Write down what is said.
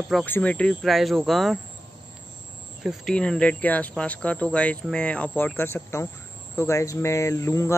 Approximately price होगा 1500 के आसपास का। तो गाइज मैं अफोर्ड कर सकता हूँ, तो गाइज मैं लूँगा।